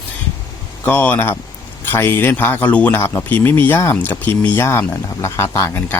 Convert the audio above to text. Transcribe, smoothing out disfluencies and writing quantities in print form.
ก็นะครับใครเล่นพระก็รู้นะครับเนาะพิมพ์ไม่มีย่ามกับพิมพ์มีย่ามนะครับ ราคาต่างกันไกล